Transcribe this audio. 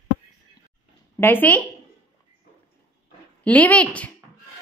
Daisy, leave it.